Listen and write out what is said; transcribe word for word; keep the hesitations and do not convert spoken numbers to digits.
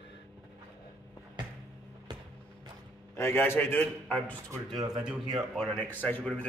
Hey guys, how you doing? I'm just going to do a video here on an exercise we're going to be doing.